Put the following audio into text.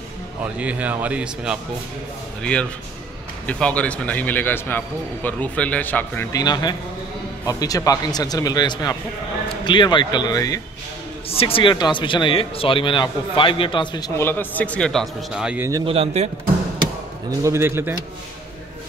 और ये है हमारी, इसमें आपको रियर डिफॉगर इसमें नहीं मिलेगा, इसमें आपको ऊपर रूफ रेल है, shark fin antenna है और पीछे पार्किंग सेंसर मिल रहे हैं। इसमें आपको clear white colour है। ये 6 गियर ट्रांसमिशन है ये, सॉरी मैंने आपको 5 गियर ट्रांसमिशन बोला था, 6 गियर ट्रांसमिशन है। आइए इंजन को जानते हैं, इंजन को भी देख लेते हैं।